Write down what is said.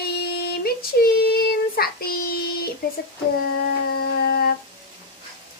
Micin sakti ben sedep.